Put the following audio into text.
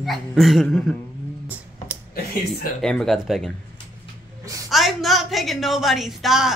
Amber got the pegging. I'm not pegging nobody. Stop.